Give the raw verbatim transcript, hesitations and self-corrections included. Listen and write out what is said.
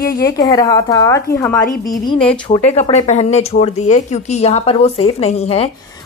ये कह रहा था कि हमारी बीवी ने छोटे कपड़े पहनने छोड़ दिए क्योंकि यहाँ पर वो सेफ नहीं है।